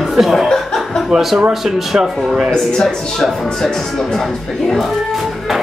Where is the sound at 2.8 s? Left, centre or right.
Centre.